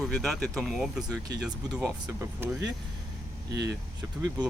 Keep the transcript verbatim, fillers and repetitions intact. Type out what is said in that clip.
Відповідати тому образу, який я збудував себе в голові, і щоб тобі було.